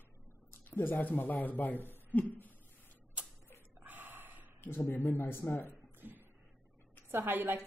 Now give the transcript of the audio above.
This is actually my last bite. It's gonna be a midnight snack. So how you like